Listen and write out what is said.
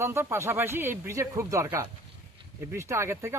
পাশাপাশি এই ব্রিজের খুব দরকার। এই ব্রিজটা আগের থেকে।